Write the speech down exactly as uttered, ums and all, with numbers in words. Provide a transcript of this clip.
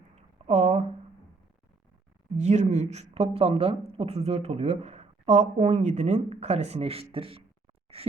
A yirmi üç toplamda otuz dört oluyor. A on yedinin karesine eşittir. Şu